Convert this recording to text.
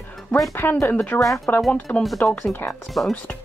Red panda and the giraffe, but I wanted the one with the dogs and cats most.